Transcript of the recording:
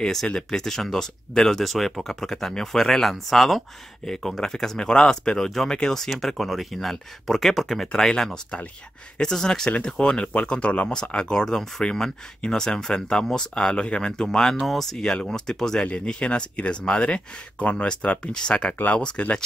Es el de PlayStation 2, de los de su época, porque también fue relanzado con gráficas mejoradas, pero yo me quedo siempre con el original. ¿Por qué? Porque me trae la nostalgia. Este es un excelente juego en el cual controlamos a Gordon Freeman y nos enfrentamos a, lógicamente, humanos y algunos tipos de alienígenas y desmadre con nuestra pinche sacaclavos, que es la